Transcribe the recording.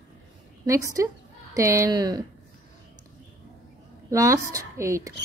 Next 10, last 8.